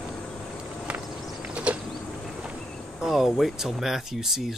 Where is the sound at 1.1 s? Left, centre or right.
Centre.